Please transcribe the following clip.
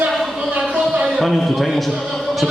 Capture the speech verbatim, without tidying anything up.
Panią tutaj muszę.